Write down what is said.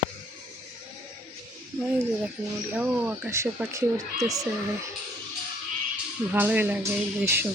এই যে দেখেন, ও আকাশে পাখি উঠতেছে, ভালোই লাগে এই দৃশ্য।